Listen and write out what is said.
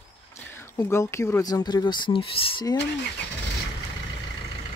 Уголки вроде он привез не все.